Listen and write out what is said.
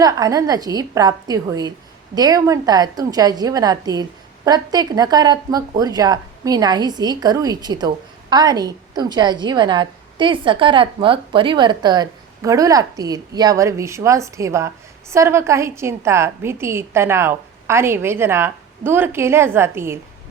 आनंदाची प्राप्ती होईल. देव म्हणतात, तुमच्या जीवनातील प्रत्येक नकारात्मक ऊर्जा मी नाहीसी करू इच्छितो आणि तुमच्या जीवनात ते सकारात्मक परिवर्तन घडू लागतील यावर विश्वास ठेवा. सर्व काही चिंता, भीती, तणाव आणि वेदना दूर केल्या जातील.